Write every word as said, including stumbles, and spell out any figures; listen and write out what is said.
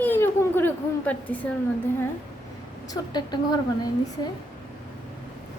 এইরকম করে ঘুম পাড়তিছে ওর মধ্যে। হ্যাঁ, ছোট্ট একটা ঘর বানায় নিছে।